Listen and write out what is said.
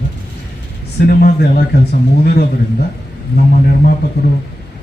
ಸಿನಿಮಾದ ಎಲ್ಲ ಕೆಲಸ ಮುಗಿದಿರೋದ್ರಿಂದ ನಮ್ಮ ನಿರ್ಮಾಪಕರು.